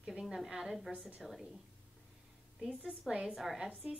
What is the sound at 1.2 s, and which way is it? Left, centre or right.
Speech, centre.